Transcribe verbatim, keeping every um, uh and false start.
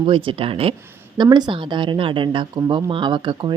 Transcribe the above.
വെച്ചിട്ടാണ്. നമ്മൾ സാധാരണ അട ഉണ്ടാക്കുമ്പോൾ മാവൊക്കെ കുഴ.